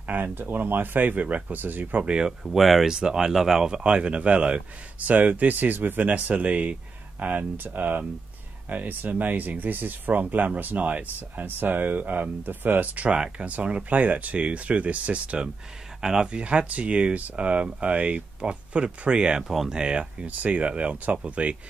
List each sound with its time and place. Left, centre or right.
0.0 s speech: right
2.0 s speech: centre
2.4 s speech: centre
2.9 s speech: centre; by 13.1 s right
13.1 s speech: right
16.0 s speech: centre
16.3 s speech: right
19.4 s speech: centre
19.7 s speech: centre